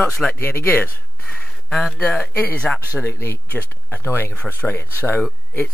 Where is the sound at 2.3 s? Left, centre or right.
Left.